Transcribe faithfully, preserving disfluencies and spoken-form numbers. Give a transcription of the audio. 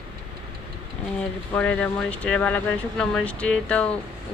এরপরে মরিচটি ভালো করে শুকনো মরিচটি তো।